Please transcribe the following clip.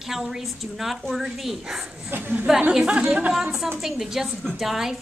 Calories, do not order these. But if you want something to just die